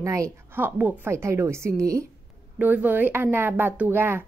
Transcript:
Này, họ buộc phải thay đổi suy nghĩ. Đối với Anna Batuga,